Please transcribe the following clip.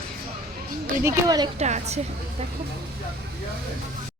এদিকেও আরেকটা আছে, দেখো।